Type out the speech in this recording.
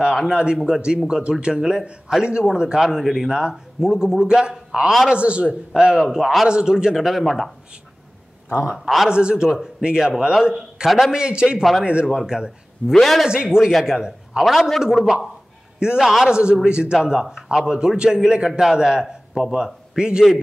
அதிமுக திமுக தொழிற்சங்கங்களே அழிந்து போனது காரணம் கேட்டிங்கன்னா முழுக்க முழுக்க ஆர்எஸ்எஸ் தொழிற்சங்கம் கட்டவே மாட்டான். ஆமாம், ஆர்எஸ்எஸ் நீங்கள் அதாவது கடமையை செய், பலனை எதிர்பார்க்காத, வேலை செய், கூலி கேட்காத, அவனாக போட்டு கொடுப்பான். இதுதான் ஆர்எஸ்எஸ் உடைய சித்தாந்தம். அப்போ தொழிற்சங்களே கட்டாத பிஜேபி.